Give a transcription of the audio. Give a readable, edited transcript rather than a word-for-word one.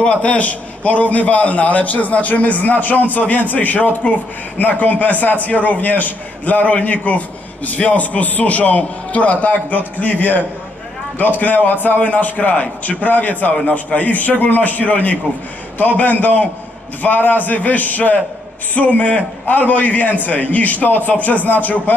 Była też porównywalna, ale przeznaczymy znacząco więcej środków na kompensację również dla rolników w związku z suszą, która tak dotkliwie dotknęła cały nasz kraj, czy prawie cały nasz kraj i w szczególności rolników. To będą dwa razy wyższe sumy albo i więcej niż to, co przeznaczył